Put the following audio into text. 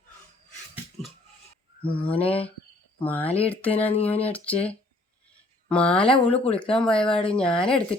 മോനെ, മാല എടുത്തേനാ നീ ഓനെ അടിച്ചേ? മാല ഓള് കുളിക്കാൻ പോയപാട് ഞാനെടുത്തിട്ട്.